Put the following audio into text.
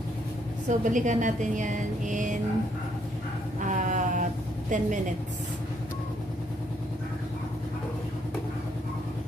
So, balikan natin yan in 10 minutes.